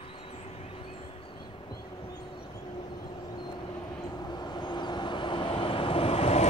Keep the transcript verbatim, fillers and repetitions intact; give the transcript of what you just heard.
(no speech)